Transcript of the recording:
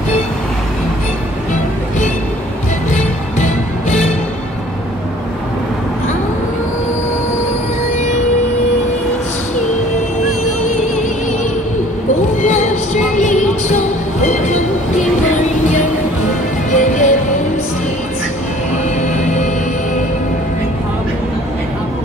爱情不过是一种不同的玩意儿，一点也不稀奇。